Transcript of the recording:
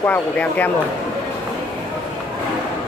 Qua của cái hàng kem rồi.